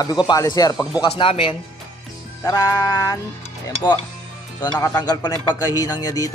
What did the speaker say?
Sabi ko paalis sir, pagbukas namin, taran! Ayan po. So nakatanggal pala yung pagkahinang niya dito.